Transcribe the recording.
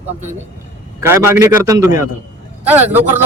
आमच्या काय मागणी करता ना तुम्ही आता? काय नाही, लवकर.